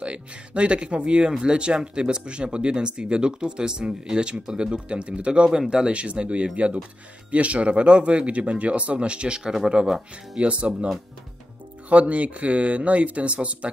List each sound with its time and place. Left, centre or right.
0.0 s speech: right
9.4 s speech: centre
10.4 s speech: right
11.9 s speech: right